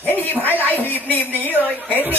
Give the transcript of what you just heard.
เห็นหีบหายหลายหีบหนีบหนีเอ่ย เห็น